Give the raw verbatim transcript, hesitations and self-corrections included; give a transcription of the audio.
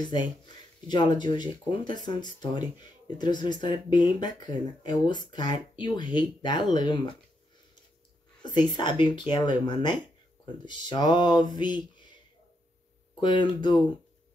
José. A videoaula de hoje é contação de história. Eu trouxe uma história bem bacana. É o Oscar e o Rei da Lama. Vocês sabem o que é lama, né? Quando chove, quando